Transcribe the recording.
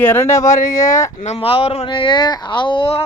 ಎರಡನೇ ಬಾರಿಗೆ ನಮ್ಮ ಮಾವರ ಮನೆಗೆ ಹಾವು.